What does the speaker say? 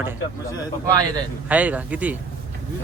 हो, आहेत, आहेत. आहे का? किती?